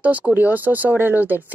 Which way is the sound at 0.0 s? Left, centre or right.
Centre.